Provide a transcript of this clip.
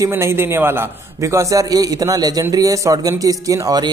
में नहीं देने वाला, because यार ये इतना लेजेंडरी है शॉटगन की स्किन और ये।